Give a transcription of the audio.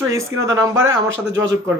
স্ক্রিনে নাম্বারে আমার সাথে যোগাযোগ করবেন।